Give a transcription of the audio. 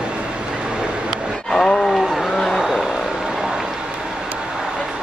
Oh my God.